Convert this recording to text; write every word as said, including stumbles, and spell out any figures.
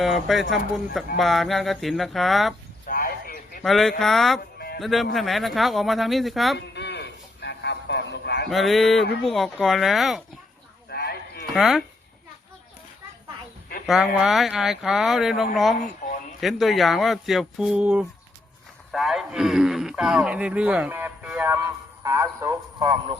ไปทำบุญตักบาตรงานกฐินนะครับ มาเลยครับ แล้วเดินไปทางไหนนะครับ ออกมาทางนี้สิครับ มาเลยพี่บุ้งออกก่อนแล้ว ฮะ ฟังไว้อายเขาเลยน้องๆ เห็นตัวอย่างว่าเสียฟู สายที่สิบเก้า ไม่ได้เรื่อง แม่เปียมหาสุขพร้อมลูก